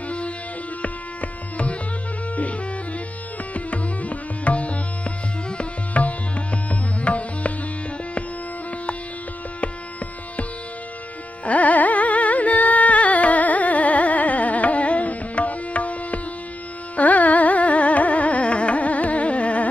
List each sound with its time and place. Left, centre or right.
3.5 s music: left
5.6 s tabla: left
11.4 s carnatic music: left